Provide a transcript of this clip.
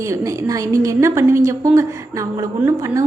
நான் நீங்கள் என்ன பண்ணுவீங்க போங்க, நான் உங்களை ஒன்றும் பண்ண.